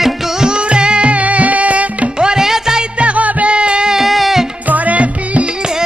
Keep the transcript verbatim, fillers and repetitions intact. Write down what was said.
দূরে, ওরে যাইতে হবে ঘরে ফিরে।